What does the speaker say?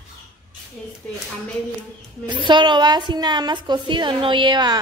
A medio. Solo va así nada más cocido, no lleva.